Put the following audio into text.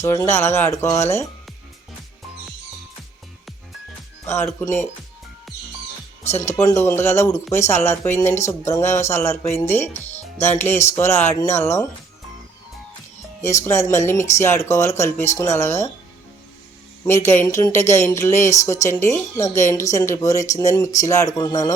చూడండి, అలాగ ఆడుకోవాలి. ఆడుకుని చింతపండు ఉంది కదా, ఉడికిపోయి చల్లారిపోయిందండి, శుభ్రంగా చల్లారిపోయింది. దాంట్లో వేసుకోవాలి ఆడిన అల్లం వేసుకుని అది మళ్ళీ మిక్సీ ఆడుకోవాలి కలిపేసుకుని. అలాగా మీరు గ్రైండర్ ఉంటే గ్రైండర్లో వేసుకోవచ్చండి. నాకు గ్రైండర్ చిన్న రిపేర్ వచ్చిందని మిక్సీలో ఆడుకుంటున్నాను.